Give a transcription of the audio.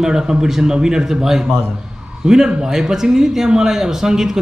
एउटा कम्पिटिसनमा विनर चाहिँ भएँ। विनर भएपछि नि त्यहाँ मलाई अब सङ्गीतको।